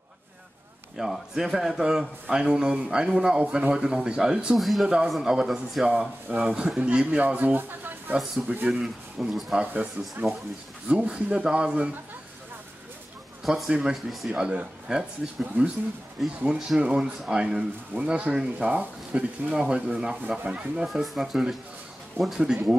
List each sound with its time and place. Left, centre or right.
0.9 s a man's voice: centre
4.6 s speech: centre
4.8 s a man's voice: centre
6.2 s speech: right
6.5 s a man's voice: centre
7.5 s speech: right
8.6 s a man's voice: centre
10.9 s a man's voice: centre
13.4 s a man's voice: centre
15.4 s speech: right
16.4 s a man's voice: centre
18.7 s a man's voice: right
20.8 s a man's voice: centre